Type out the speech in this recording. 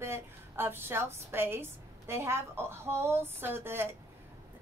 Bit of shelf space. They have holes so that